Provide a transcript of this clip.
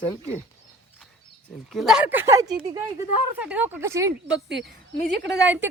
चल की, चल की. धार काढायची ती गाय धारसाठी लोक कशी बघते. मी जिकडे जाईन.